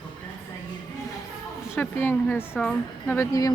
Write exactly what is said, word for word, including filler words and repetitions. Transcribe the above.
Przepiękne są. Nawet nie wiem,